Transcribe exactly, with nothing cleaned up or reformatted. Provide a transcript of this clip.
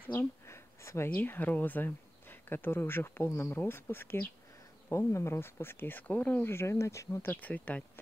Вам свои розы, которые уже в полном распуске, в полном распуске и скоро уже начнут отцветать.